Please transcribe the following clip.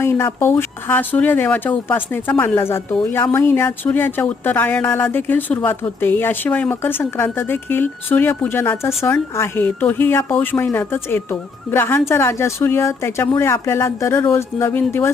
महिना पौष हा सूर्यदेवाच्या उपासनेचा मानला जातो. या महिन्यात सूर्याच्या उत्तरायणाला देखील सुरुवात होते. याशिवाय मकर संक्रांत देखील सूर्यपूजनाचा सण आहे, तोही या पौष महिन्यातच येतो. ग्रहांचा राजा सूर्य, त्याच्यामुळे आपल्याला दररोज नवीन दिवस.